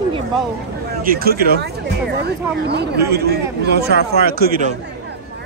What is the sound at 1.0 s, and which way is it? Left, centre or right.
Speech, right.